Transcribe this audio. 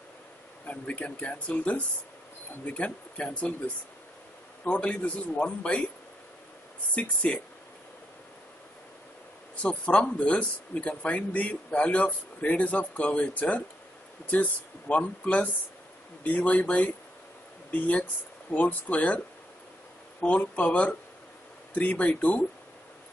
And we can cancel this and we can cancel this. Totally this is 1 by 6a. So from this we can find the value of radius of curvature, which is 1 plus dy by dx whole square whole power 3 by 2.